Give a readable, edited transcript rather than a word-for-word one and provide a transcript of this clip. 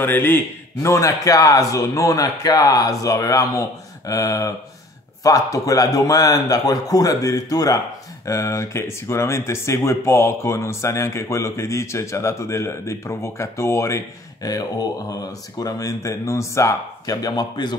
Lì. Non a caso, non a caso avevamo fatto quella domanda, qualcuno addirittura che sicuramente segue poco, non sa neanche quello che dice, ci ha dato dei provocatori o sicuramente non sa che abbiamo appeso.